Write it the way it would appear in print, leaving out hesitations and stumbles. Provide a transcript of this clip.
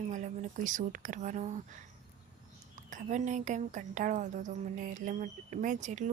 મળે મને કોઈ શૂટ કરવાનો, ખબર નહીં કેમ કંટાળો આવતો હતો મને. એટલે મેં જેટલું.